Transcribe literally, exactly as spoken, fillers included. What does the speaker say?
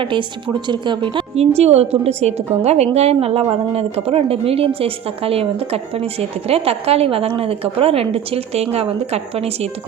Taste பிடிச்சிருக்கு அப்படின்னா இஞ்சி ஒரு துண்டு சேர்த்துக்கோங்க. வெங்காயம் நல்லா வதங்கினதுக்கப்புறம் ரெண்டு மீடியம் சைஸ் தக்காளியை வந்து கட் பண்ணி சேர்த்துக்கிறேன். தக்காளி வதங்கினதுக்கப்புறம் ரெண்டு சில் தேங்காய் வந்து கட் பண்ணி சேர்த்துக்கோங்க.